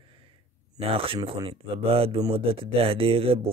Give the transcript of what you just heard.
نقش می‌کنید و بعد به مدت 10 دقیقه.